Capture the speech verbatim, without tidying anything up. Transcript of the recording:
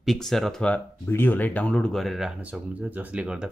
Picture अथवा भिडियोलाई download गरेर राख्न सक्नुहुन्छ, जसले गर्दा।